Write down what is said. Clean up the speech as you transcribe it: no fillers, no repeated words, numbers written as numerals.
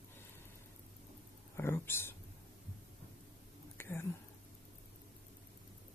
Oops. Again.